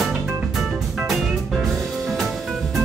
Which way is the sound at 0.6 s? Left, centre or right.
Centre.